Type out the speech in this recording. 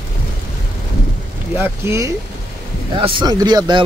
E aqui é a sangria dela.